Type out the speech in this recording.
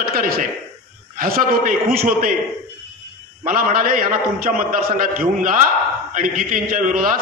तटकरे साहेब हसत होते, खुश होते. मला म्हणाले, यांना तुमच्या मतदारसंघात घेऊन जा आणि गीतेंच्या विरोधात.